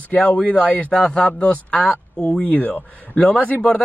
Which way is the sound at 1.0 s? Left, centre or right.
Left.